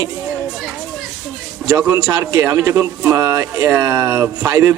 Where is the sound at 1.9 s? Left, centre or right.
Right.